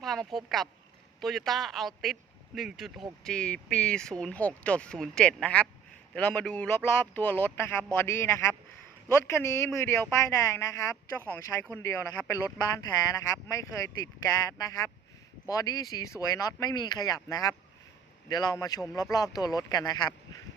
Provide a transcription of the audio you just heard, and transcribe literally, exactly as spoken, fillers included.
พามาพบกับ Toyota Altis หนึ่งจุดหก จี ปี ศูนย์หกจุดศูนย์เจ็ด นะครับ เดี๋ยวเรามาดูรอบๆตัวรถนะครับ บอดี้นะครับ รถคันนี้มือเดียวป้ายแดงนะครับ เจ้าของใช้คนเดียวนะครับ เป็นรถบ้านแท้นะครับ ไม่เคยติดแก๊สนะครับ บอดี้สีสวยน็อตไม่มีขยับนะครับ เดี๋ยวเรามาชมรอบๆตัวรถกันนะครับ